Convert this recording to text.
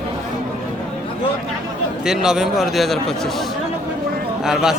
3 November 2025। আর বাস।